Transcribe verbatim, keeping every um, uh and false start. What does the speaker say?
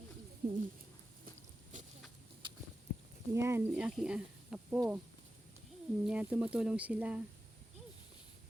Mm. Yan, aking ah, apo. Yan, tumutulong sila.